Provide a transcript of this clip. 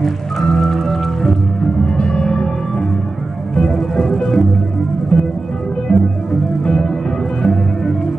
(no speech)